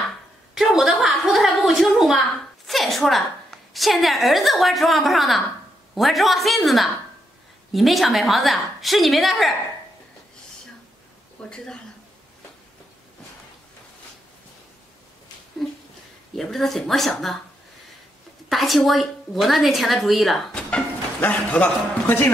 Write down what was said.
这我的话说的还不够清楚吗？再说了，现在儿子我还指望不上呢，我还指望孙子呢。你们想买房子是你们的事儿。行，我知道了。嗯，也不知道怎么想的，打起我那点钱的主意了。来，淘淘，快进来。